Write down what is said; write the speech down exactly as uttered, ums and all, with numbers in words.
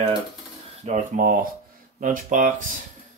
Have Darth Maul lunchbox.